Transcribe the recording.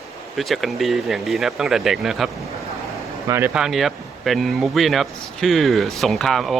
รู้จักกันดีอย่างดีนะครับตั้งแต่เด็กนะครับ มาในภาคนี้ครับเป็น movie นะครับ ชื่อสงครามอว